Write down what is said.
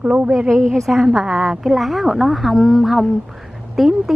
Blueberry hay sao mà cái lá của nó hồng hồng tím.